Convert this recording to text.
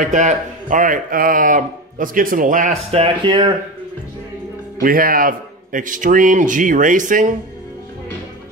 Like that. All right, let's get to the last stack here. We have Extreme G Racing.